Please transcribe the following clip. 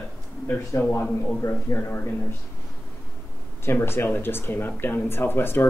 They're still logging old growth here in Oregon. There's timber sale that just came up down in Southwest Oregon.